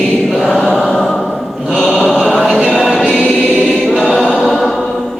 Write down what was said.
Літа, многая літа.